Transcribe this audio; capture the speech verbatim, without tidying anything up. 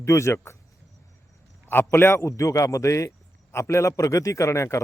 उद्योजक आपल्या उद्योगामध्ये आपल्याला प्रगती करण्याकरता.